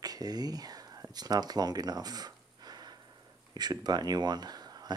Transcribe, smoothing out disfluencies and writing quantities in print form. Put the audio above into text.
Okay, it's not long enough. You should buy a new one. I